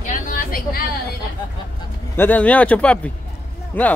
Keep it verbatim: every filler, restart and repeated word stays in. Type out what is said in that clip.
Ya no hacen nada, dirá. ¿No tienes miedo, Chopapi? No.